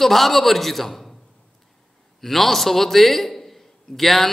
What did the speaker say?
Bhava Varjitam. No sobhate jnana.